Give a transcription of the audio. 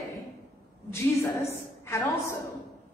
Jesus had also.